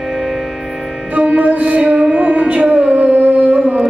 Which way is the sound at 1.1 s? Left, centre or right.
Right.